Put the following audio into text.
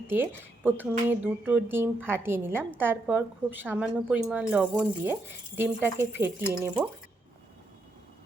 প্রথমে দুটো ডিম ফাটিয়ে নিলাম, তারপর খুব সামান্য পরিমাণ লবণ দিয়ে ডিমটাকে ফেটিয়ে নেব।